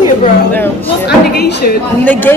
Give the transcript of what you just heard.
Bro. What's abnegation?